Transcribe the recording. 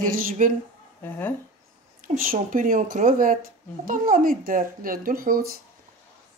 ديال الجبن. بال champignons، crevettes، الله ما يدار اللي عنده الحوت.